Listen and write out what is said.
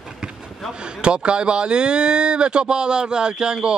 Top kaybı Ali ve top ağlarda erken gol.